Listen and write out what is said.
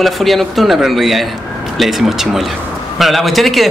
La Furia Nocturna, pero en realidad le decimos Chimuela. Bueno, la cuestión es que